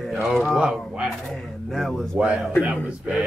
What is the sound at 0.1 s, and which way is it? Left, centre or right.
Speech, centre.